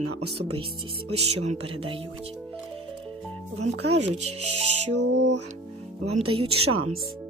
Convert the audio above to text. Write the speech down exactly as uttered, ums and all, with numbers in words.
Особистість. Ось що вам передають. Вам кажуть, що вам дають шанс.